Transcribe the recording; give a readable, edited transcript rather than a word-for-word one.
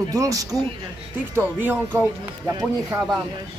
Dĺžku týchto výhonkov ja ponechávam.